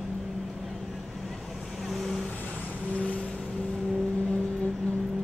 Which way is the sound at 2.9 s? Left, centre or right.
Left.